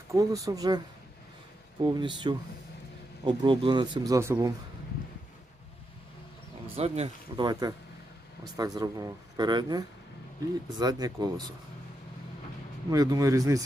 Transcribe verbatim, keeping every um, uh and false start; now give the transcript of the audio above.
Колесо вже повністю оброблене цим засобом. Заднє, ну, давайте ось так зробимо переднє і заднє колесо. Ну, я думаю, різниці.